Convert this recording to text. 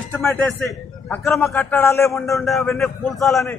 Estimate వేసి అక్రమ కట్టడాలు ఏముండి ఉండే అవన్నీ కూల్చాలని.